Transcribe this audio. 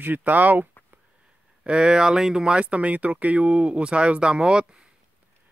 Digital. Além do mais, também troquei os raios da moto.